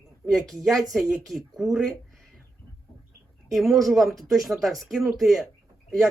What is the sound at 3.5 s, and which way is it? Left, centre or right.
A man's voice, centre.